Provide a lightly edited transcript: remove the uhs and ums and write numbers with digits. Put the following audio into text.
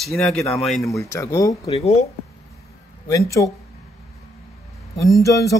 진하게 남아있는 물자국, 그리고 왼쪽 운전석.